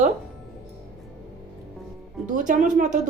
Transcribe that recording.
2 চামচ মতো।